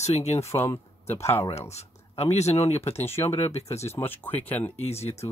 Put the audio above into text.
Swinging from the Powerails. I'm using only a potentiometer because it's much quicker and easier to